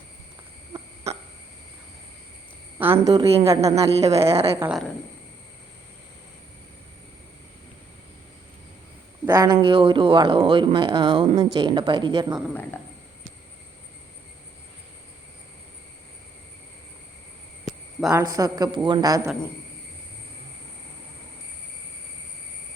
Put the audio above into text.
Anthurium കണ്ട നല്ല വേറെ കളറുണ്ട്. ഇതാണെങ്കിൽ ഒരു വളവും ഒന്നും ചെയ്യണ്ട, പരിചരണമൊന്നും വേണ്ട. ബാൾസമൊക്കെ പൂവുണ്ടാകാൻ തുടങ്ങി.